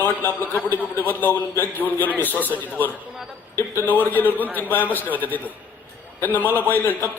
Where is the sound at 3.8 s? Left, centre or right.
Left.